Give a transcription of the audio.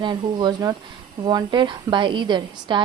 and who was not wanted by either.